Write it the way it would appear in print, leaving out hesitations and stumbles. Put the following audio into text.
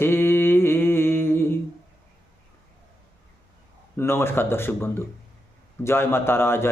নমস্কার দর্শক বন্ধু, জয় মা তারা, জয়।